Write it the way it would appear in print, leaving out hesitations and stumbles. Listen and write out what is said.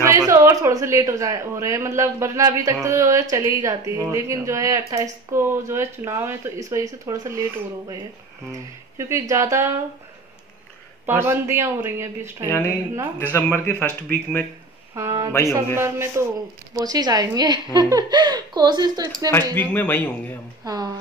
वजह से और थोड़ा सा लेट हो रहे हैं, मतलब वरना अभी तक तो चले ही जाती है, लेकिन जो है 28 को जो है चुनाव है तो इस वजह से थोड़ा सा लेट हो गए हैं, क्योंकि ज्यादा पाबंदियां हो रही हैं अभी इस टाइम यानी दिसंबर के फर्स्ट वीक में। हाँ, दिसंबर में तो पहुंच ही जाएंगे। कोशिश तो इतने फर्स्ट वीक में वही होंगे हम। हाँ।